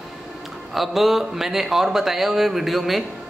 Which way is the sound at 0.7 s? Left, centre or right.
Centre.